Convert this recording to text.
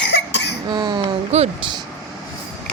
ও, good.